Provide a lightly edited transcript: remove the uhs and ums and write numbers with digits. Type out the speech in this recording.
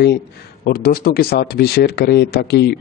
और दोस्तों के साथ भी शेयर करें ताकि।